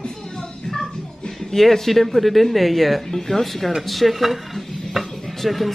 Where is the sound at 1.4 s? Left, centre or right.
Centre.